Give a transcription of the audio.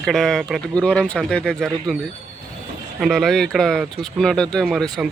ఇక్కడ ప్రతి గురువారం సంత అయితే జరుగుతుంది. అండ్ అలాగే ఇక్కడ చూసుకున్నట్టయితే మరి సంత.